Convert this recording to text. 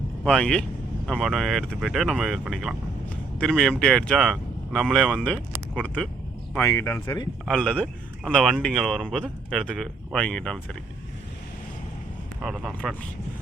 வாங்கி நம்ம எடுத்து போய்ட்டு நம்ம யூஸ் பண்ணிக்கலாம். திரும்பி எம்டி ஆகிடுச்சா நம்மளே வந்து கொடுத்து வாங்கிட்டாலும் சரி, அல்லது அந்த வண்டிங்கள் வரும்போது எடுத்து வாங்கிட்டாலும் சரி. அவ்வளோதான் ஃப்ரெண்ட்ஸ்.